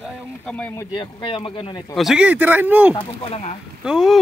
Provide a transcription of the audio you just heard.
Yung kamay mo, Jay. Ako kaya magano nito. O sige, tirahin mo. Tapon ko lang ha. Oo.